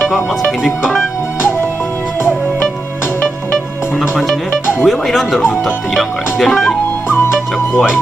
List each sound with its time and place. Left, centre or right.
0.1 s speech: centre
4.8 s speech: centre
7.1 s music: left